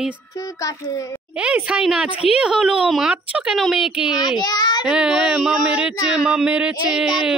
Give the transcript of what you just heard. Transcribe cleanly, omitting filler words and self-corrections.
ঠিক আছে। এই সাইনাজ, কি হলো, মারছো কেন মেয়েকে? মা মেরেছে, মা মেরেছে।